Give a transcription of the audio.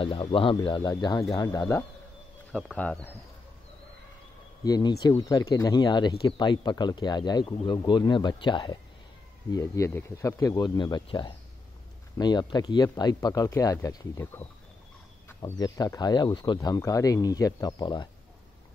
डाला, वहाँ भी डाला, जहाँ जहाँ डाला सब खा रहे हैं। ये नीचे उतर के नहीं आ रही कि पाइप पकड़ के आ जाए, गोद में बच्चा है। ये देखे, सबके गोद में बच्चा है। नहीं अब तक ये पाइप पकड़ के आ जाती। देखो अब जितना खाया उसको धमका रही, नीचे इतना पड़ा है।